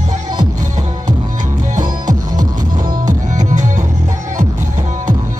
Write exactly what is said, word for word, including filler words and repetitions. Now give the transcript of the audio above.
(no speech)